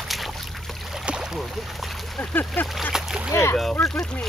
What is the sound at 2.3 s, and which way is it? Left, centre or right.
Speech, left.